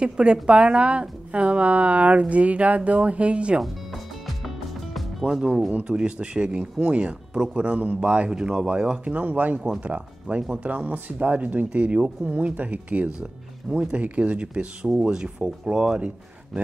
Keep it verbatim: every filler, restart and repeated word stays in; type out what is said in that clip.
Prepara a argila do feijão. Quando um turista chega em Cunha, procurando um bairro de Nova York, não vai encontrar. Vai encontrar uma cidade do interior com muita riqueza, muita riqueza de pessoas, de folclore, né?